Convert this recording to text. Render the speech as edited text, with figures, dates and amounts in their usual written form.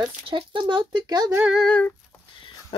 Let's check them out together.